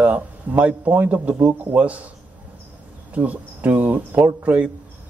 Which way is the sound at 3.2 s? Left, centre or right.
Right.